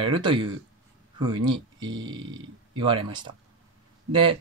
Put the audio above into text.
れるというふうに言われました。で、